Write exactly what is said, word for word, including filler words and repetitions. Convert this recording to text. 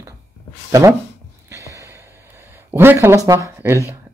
تمام، وهيك خلصنا.